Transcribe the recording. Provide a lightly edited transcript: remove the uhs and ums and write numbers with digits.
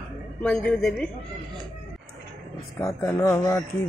Manju Devi. उसका कहना हुआ कि।